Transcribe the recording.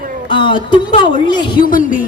ತುಂಬಾ ಒಳ್ಳೆ human being.